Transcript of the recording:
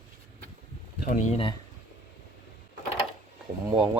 เท่านี้นะ ผมมองว่า